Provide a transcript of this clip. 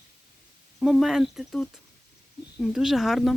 Моменти тут. Дуже гарно.